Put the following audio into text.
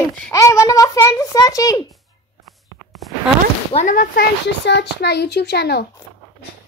Hey, one of our fans is searching. Huh? One of our fans just searched my YouTube channel.